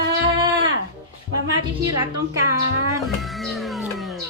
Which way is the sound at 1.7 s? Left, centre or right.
Centre.